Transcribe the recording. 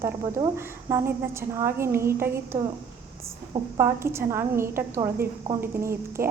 ಇರ್ಬೋದು, ನಾನು ಇದನ್ನ ಚೆನ್ನಾಗಿ ನೀಟಾಗಿ ಉಪ್ಪಾಕಿ ಚೆನ್ನಾಗಿ ನೀಟಾಗಿ ತೊಳೆದು ಇಟ್ಕೊಂಡಿದ್ದೀನಿ ಇದಕ್ಕೆ.